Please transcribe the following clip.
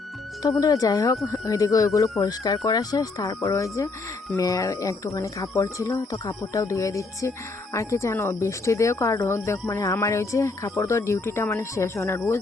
তো বন্ধুরা যাই হোক, ওইদিকে ওইগুলো পরিষ্কার করা শেষ। তারপর ওই যে মেয়ের একটুখানি কাপড় ছিল, তো কাপড়টাও ধুয়ে দিচ্ছি। আর কি জানো, বৃষ্টি দিয়েও আর রোদ দেখ, মানে আমার ওই যে কাপড় ধোয়ার ডিউটিটা মানে শেষ হয় না, রোজ।